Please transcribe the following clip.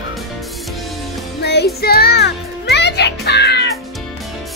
Mesa Magikarp!